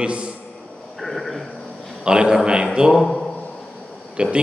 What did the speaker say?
Oleh karena itu, ketika